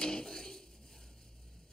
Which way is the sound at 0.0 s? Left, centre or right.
Left.